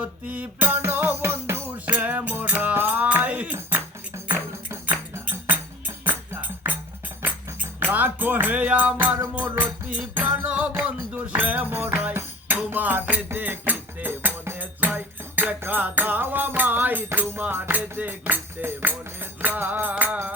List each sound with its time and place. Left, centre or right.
0.0 s music: right
1.8 s music: right
5.2 s music: right
11.7 s music: right
12.5 s music: right